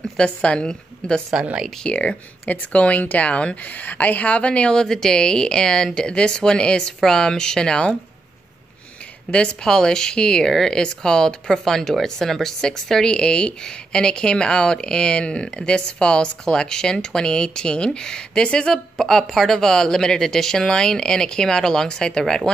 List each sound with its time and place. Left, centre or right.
0.2 s speech: centre
2.0 s speech: left
9.3 s speech: centre
13.0 s speech: centre